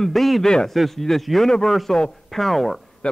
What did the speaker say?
Be this universal power that